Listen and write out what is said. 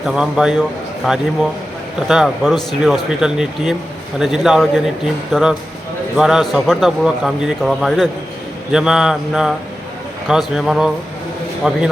તમામ ભાઈઓ, ખાદિમો તથા ભરૂચ સિવિલ હોસ્પિટલની ટીમ અને જિલ્લા આરોગ્યની ટીમ તરફ દ્વારા સફળતાપૂર્વક કામગીરી કરવામાં આવી હતી, જેમાં એમના ખાસ મહેમાનો.